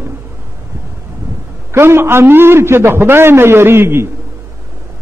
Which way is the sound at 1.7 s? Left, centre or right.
Right.